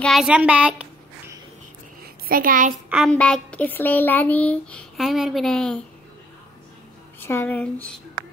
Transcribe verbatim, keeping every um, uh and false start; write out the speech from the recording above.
Guys, I'm back. So guys, I'm back. It's Leilani. I'm gonna be doing challenge.